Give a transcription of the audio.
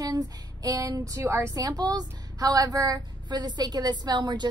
Into our samples. However, for the sake of this film, we're just